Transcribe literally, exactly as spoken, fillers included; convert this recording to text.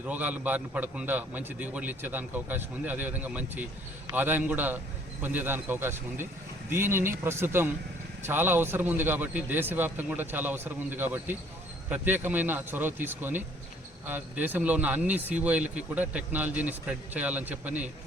రోగాల బారిన పడకుండా మంచి దిగుబడులు ఇచ్చేదానికి అవకాశం ఉంది. అదేవిధంగా మంచి ఆదాయం కూడా పొందేదానికి అవకాశం ఉంది. దీనిని ప్రస్తుతం చాలా అవసరం ఉంది కాబట్టి, దేశవ్యాప్తంగా కూడా చాలా అవసరం ఉంది కాబట్టి, ప్రత్యేకమైన చొరవ తీసుకొని ఆ దేశంలో ఉన్న అన్ని సిఓఐలకి కూడా టెక్నాలజీని స్ప్రెడ్ చేయాలని చెప్పని.